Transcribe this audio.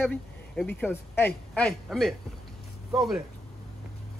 Heavy, and because, hey, Amir, go over there.